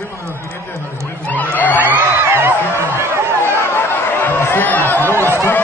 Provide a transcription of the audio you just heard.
A los jinetes.